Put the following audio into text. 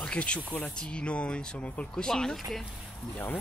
Qualche cioccolatino, insomma, qualcosina. Qualche. Vediamo.